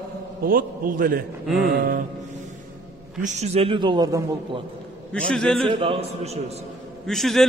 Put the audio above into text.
Болот, бул деле 350 доллардан болуп калат. 350. Дагы сүйлөшөбүз. 350.